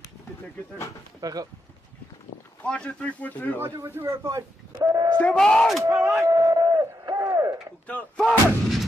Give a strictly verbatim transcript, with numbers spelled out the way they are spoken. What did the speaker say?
Get there, get there. Back up. Roger, three four two. Roger, one two, eight five. Stand by! All right. Hooked up. Fire!